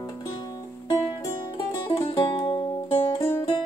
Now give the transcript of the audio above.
(no speech)